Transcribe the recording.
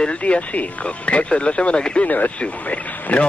El día 5. O sea, la semana que viene va a ser un mes. No.